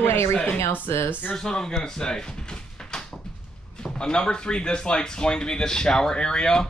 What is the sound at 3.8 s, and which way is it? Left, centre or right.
Speech, left.